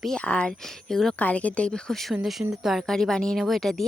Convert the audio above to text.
আর এগুলো কালকে দেখবে খুব সুন্দর সুন্দর তরকারি বানিয়ে নেবো এটা দিয়ে।